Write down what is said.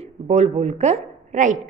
बोल बोल कर राइट।